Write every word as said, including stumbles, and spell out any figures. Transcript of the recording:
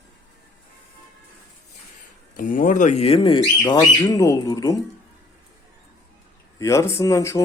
Bunlar da yemi daha dün doldurdum. Yarısından çoğu.